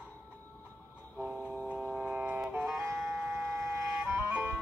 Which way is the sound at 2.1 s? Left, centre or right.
Centre.